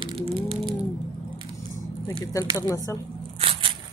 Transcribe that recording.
Aquí está el tornasol.